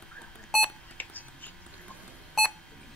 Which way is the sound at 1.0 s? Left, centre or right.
Left.